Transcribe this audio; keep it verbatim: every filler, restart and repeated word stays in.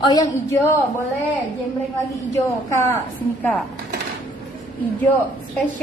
Oh, yang hijau boleh, jembreng lagi hijau, Kak. Sini, Kak. Hijau spesial.